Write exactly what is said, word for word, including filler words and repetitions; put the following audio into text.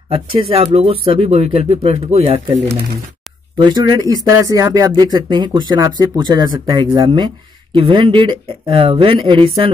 अच्छे से आप लोगों को सभी बहुविकल्पी प्रश्न को याद कर लेना है। तो स्टूडेंट इस तरह से यहाँ पे आप देख सकते हैं क्वेश्चन आपसे पूछा जा सकता है एग्जाम में कि when did when Edison.